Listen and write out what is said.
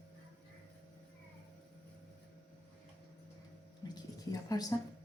İki, iki yaparsam.